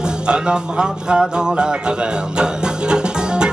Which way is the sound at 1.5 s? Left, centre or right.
Right.